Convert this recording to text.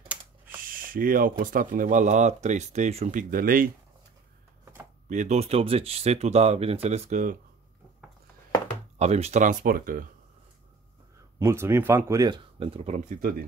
Și au costat undeva la 300 și un pic de lei. E 280 setul, dar bineînțeles că avem și transport, că mulțumim Fan Courier pentru promptitudine.